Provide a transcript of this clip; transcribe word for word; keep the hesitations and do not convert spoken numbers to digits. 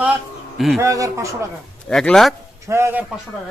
ছয় হাজার পাঁচশো টাকা। এক লাখ ছয় হাজার পাঁচশো টাকা।